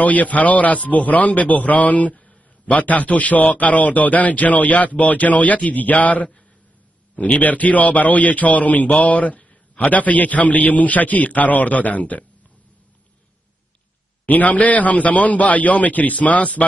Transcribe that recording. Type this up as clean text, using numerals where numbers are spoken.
برای فرار از بحران به بحران و تحت شعاع قرار دادن جنایت با جنایتی دیگر، لیبرتی را برای چهارمین بار هدف یک حمله موشکی قرار دادند. این حمله همزمان با ایام کریسمس و